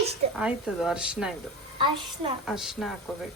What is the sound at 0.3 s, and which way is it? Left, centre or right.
Speech, centre.